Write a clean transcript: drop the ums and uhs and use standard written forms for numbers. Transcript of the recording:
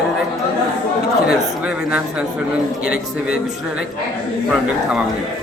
Vererek bitkileri suluyor ve nem sensörünün gerekli seviyeye düşürerek problemi tamamlıyor.